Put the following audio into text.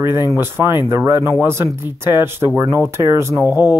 Everything was fine. The retina wasn't detached. There were no tears, no holes.